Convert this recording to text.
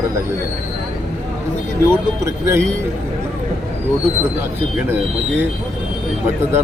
लागलेले आहे. जसं की निवडणूक प्रक्रिया ही निवडणूक प्रक्रिया आक्षेप घेणं म्हणजे मतदार.